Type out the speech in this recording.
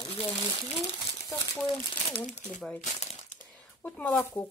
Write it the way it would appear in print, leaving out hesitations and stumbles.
Я не пью такое, ну, он хлебает. Вот молоко.